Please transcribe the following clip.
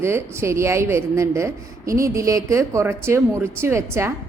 ഇത് ശരിയായി വരുന്നുണ്ട്. ഇനി ഇതിലേക്ക് കുറച്ച് മുറിച്ച് വെച്ച